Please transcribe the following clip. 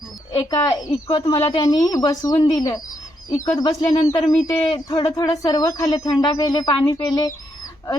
एका इकोत मला त्यांनी बसवून दिलं. इकोत बसल्यानंतर मी ते थोडं थोडं सर्व खाल्ले, थंडा पेले, पाणी पेले.